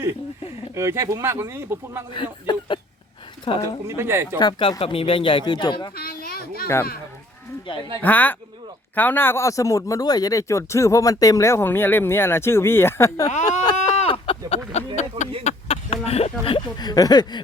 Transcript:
เออใช่ผมมากกว่านี้ผมพูดมากกว่านี้เดี๋ยว ครับ ผมมีแบงค์ใหญ่จบ ครับครับครับมีแบงค์ใหญ่คือจบ ครับ ใหญ่ ฮะ คราวหน้าก็เอาสมุดมาด้วยจะได้จดชื่อเพราะมันเต็มแล้วของเนี่ยเล่มเนี้ยนะชื่อพี่อะ อย่าพูดอย่างนี้นะคนยิน กำลังจดอยู่